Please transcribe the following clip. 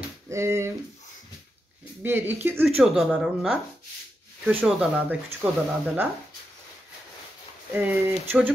1, 2, 3 odalar onlar. Köşe odalarda, küçük odalardalar. Çocuk.